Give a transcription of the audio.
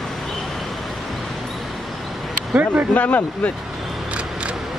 Wait, wait, ma'am, ma'am, wait.